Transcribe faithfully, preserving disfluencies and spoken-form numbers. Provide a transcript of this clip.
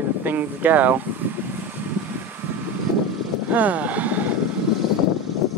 The things go.